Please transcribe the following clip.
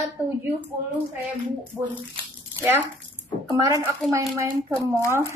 70.000 bun ya. Kemarin aku main-main ke mall.